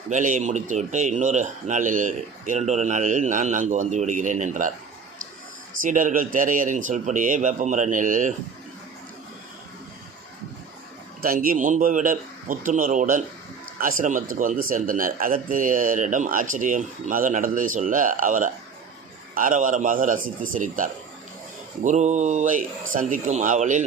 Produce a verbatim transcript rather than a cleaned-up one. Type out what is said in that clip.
வேலையை முடித்துவிட்டு இன்னொரு நாளில் இரண்டொரு நாளில் நான் அங்கு வந்து விடுகிறேன் என்றார். சீடர்கள் தேரையரின் சொல்படியே வேப்பமர நிழலில் தங்கி முன்பை விட புத்துணர்வுடன் ஆசிரமத்துக்கு வந்து சேர்ந்தனர். அகத்தியரிடம் ஆச்சரியமாக நடந்ததை சொல்ல அவர் ஆரவாரமாக ரசித்து சிரித்தார். குருவை சந்திக்கும் ஆவலில்.